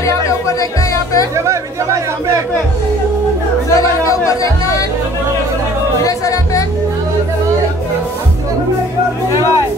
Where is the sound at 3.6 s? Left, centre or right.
Left.